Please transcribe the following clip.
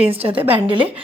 পেজটাতে ব্যান্ডেলে।